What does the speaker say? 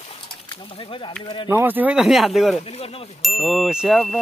नमस्ते खोइ त नि हातले गरे। हो स्याब।